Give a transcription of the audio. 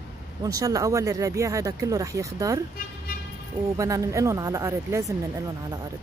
وان شاء الله أول الربيع هذا كله رح يخضر، وبدنا ننقلهم على أرض، لازم ننقلهم على أرض.